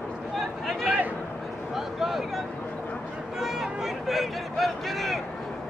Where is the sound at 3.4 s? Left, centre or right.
Centre.